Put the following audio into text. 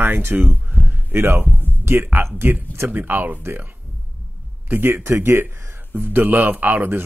To, you know, get something out of them, to get the love out of this.